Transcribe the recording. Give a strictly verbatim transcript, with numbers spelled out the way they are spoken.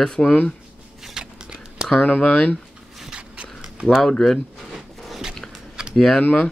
Drifloon, Carnivine, Loudred, Yanma.